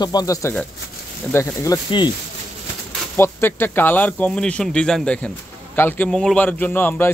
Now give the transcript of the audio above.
50 টাকায়। দেখেন এগুলো কি, প্রত্যেকটা colour combination design দেখেন। কালকে মঙ্গলবারের জন্য আমরা।